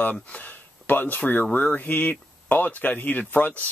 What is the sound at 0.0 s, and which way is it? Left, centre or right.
Speech, left.